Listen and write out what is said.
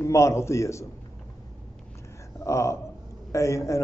Monotheism. An